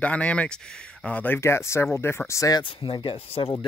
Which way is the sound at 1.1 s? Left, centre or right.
Left.